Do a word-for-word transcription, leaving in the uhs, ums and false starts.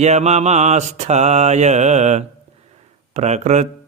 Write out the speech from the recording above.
సంయమమాస్థాయ. ప్రకృ.